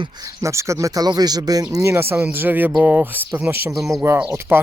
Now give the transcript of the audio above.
Na przykład metalowej, żeby nie na samym drzewie, bo z pewnością by mogła odparzyć.